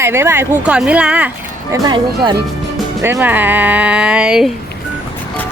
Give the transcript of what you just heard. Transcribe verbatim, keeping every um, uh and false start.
บ๊ายบายครูก่อนมิลาบ๊ายบายครูก่อน บ๊ายบาย